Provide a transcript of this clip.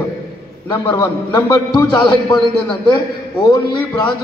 Number 1. Number 2 చాలా important ఏంటంటే only bronze.